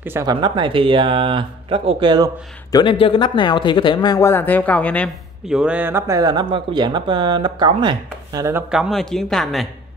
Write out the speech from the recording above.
Cái sản phẩm nắp này thì rất ok luôn. Chỗ anh em chơi cái nắp nào thì có thể mang qua làm theo cầu nha anh em. Ví dụ đây, nắp đây là nắp có dạng nắp cống này, đây nắp cống Chiến Thành này.